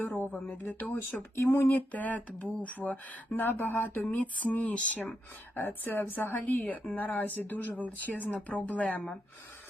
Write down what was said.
Здоровими, для того, щоб імунітет був набагато міцнішим. Це взагалі наразі дуже величезна проблема.